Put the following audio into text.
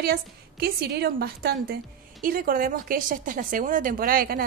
Que sirvieron bastante. Y recordemos que ya esta es la segunda temporada de Canal.